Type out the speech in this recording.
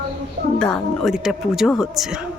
দারুণ, ওই দিকটা পুজো হচ্ছে।